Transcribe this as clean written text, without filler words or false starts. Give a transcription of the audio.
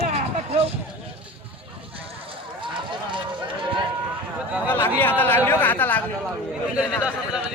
लागली, आता लागली हो का, आता लागली.